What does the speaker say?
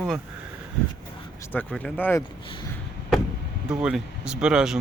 Ось так виглядає. Доволі збережено.